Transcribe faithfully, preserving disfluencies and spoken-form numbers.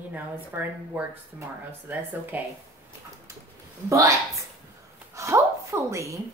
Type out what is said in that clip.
You know, his friend works tomorrow, so that's okay. But hopefully,